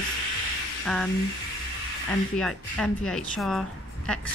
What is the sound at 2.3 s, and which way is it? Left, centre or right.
Speech, centre.